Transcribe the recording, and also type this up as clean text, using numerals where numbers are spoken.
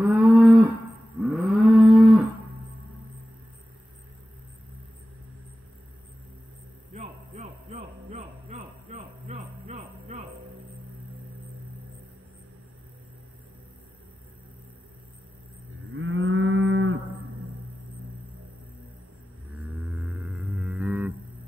Yo, yo, yo, yo, yo, yo, yo, yo, yo.